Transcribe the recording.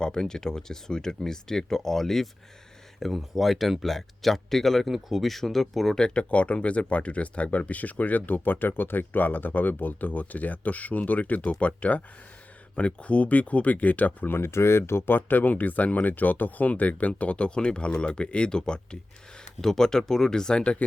পাবেন, যেটা হচ্ছে সুইটেড মিষ্টি, একটু অলিভ এবং white and black, চারটি কালার কিন্তু খুবই সুন্দর। পুরোটা একটা কটন বেজের পার্টি ড্রেস থাকবে। আর বিশেষ করে যে দোপাট্টার কথা একটু আলাদাভাবে বলতে হচ্ছে যে এত সুন্দর একটি দোপাট্টা, মানে খুবই খুবই গেটআপফুল, মানে দোপাট্টা এবং ডিজাইন মানে যতক্ষণ দেখবেন ততক্ষণই ভালো লাগবে এই দোপাট্টার পুরো ডিজাইনটা।